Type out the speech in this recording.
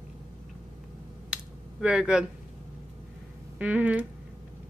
Very good.